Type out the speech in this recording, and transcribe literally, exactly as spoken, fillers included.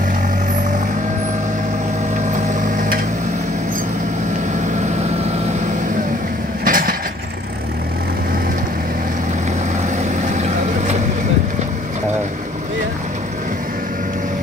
Ờ.